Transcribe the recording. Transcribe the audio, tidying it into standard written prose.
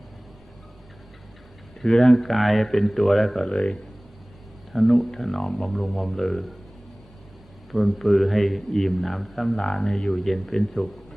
ถือร่างกายเป็นตัวแล้วก็เลย ทนุถนอมบำรุงบำเรอ ปรนปรือให้อิ่มหนำสำราญให้อยู่เย็นเป็นสุข